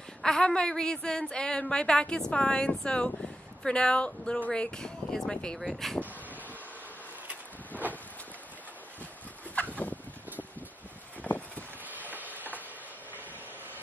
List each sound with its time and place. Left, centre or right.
0.2 s a woman's voice: centre
5.6 s speech: centre
9.6 s fowl: left
11.2 s a sound: left
11.8 s vehicle: right